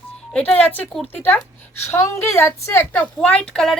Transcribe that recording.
এটা যাচ্ছে কুর্তিটা, সঙ্গে যাচ্ছে একটা হোয়াইট কালারের।